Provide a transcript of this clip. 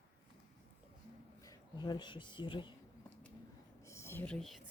Жаль, що сірий. Сірий.